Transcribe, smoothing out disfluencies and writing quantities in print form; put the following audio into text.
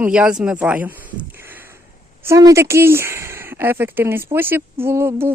Я змиваю. Саме такий ефективний спосіб був.